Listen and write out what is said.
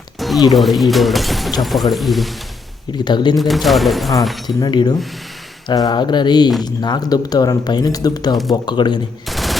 ఈడోడు ఈడోడు చప్పకడు ఈడు, వీడికి తగిలింది కానీ చావట్లేదు. తిన్నాడు ఈడు. ఆగ్రా రే, నాకు దొబ్బుతావు, నన్ను పైనుంచి దొబ్బుతావు బొక్కగడు. కానీ.